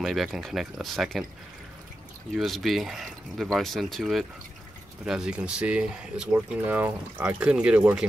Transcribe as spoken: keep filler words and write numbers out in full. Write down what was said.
Maybe I can connect a second U S B device into it. But as you can see, it's working now. I couldn't get it working.